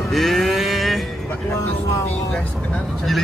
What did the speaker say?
Eh. Wow. Gila.